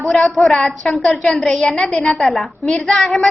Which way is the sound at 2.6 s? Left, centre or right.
Centre.